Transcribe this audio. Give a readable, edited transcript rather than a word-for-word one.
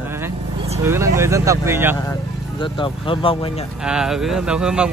Đấy. Ứ là người dân tộc gì nhỉ? Dân tộc Hơ Mông anh ạ. À, Ứ dân tộc Hơ Mông.